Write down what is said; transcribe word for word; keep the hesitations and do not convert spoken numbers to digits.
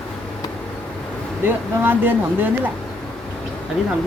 เดือนประมาณเดือนของเดือนนี่แหละ อันนี้ทำ